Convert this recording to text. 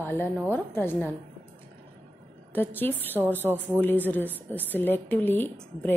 पालन और प्रजनन। The chief source of wool is selectively bred.